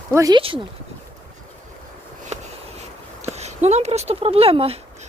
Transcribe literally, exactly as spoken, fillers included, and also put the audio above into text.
Логічно? Ну, нам просто проблема.